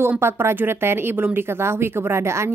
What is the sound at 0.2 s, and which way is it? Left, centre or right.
A woman's voice, right.